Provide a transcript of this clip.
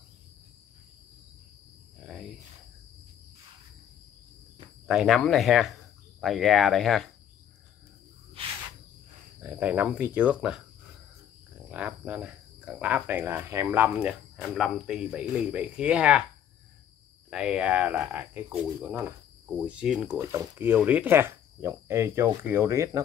Đấy. Tay nắm này ha, tay ga đây ha. Đấy, tay nắm phía trước nè, cần láp nó nè, cần láp này là 25 nha, 25 ti 7 ly 7 khía ha. Đây là cái cùi của nó nè, cùi xin của dòng Kioritz ha, dòng Echo Kioritz nó.